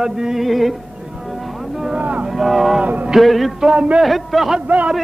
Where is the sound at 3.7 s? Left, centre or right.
Right.